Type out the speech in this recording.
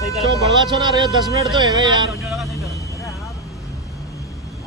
तो बड़वा छो ना रे, 10 मिनट तो है यार।